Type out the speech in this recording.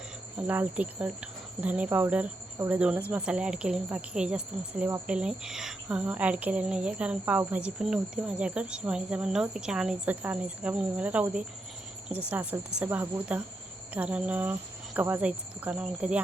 लाल तिखट, धने पावडर एवढे दोनच मसाले ॲड केले. बाकी काही जास्त मसाले वापरले नाही, ॲड केलेले नाही आहे, कारण पावभाजी पण नव्हती माझ्याकडं. शिवानीचं म्हणणं होतं की आणायचं का, आणायचं का, पण मी मला राहू दे, जसं असेल तसं भागवता, कारण कवा जायचं दुकानावर, कधी.